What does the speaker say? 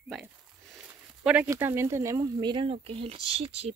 Vaya. Por aquí también tenemos, miren lo que es el chichi.